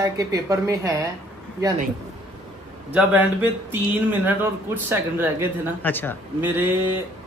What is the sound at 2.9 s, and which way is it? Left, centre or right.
Speech, centre.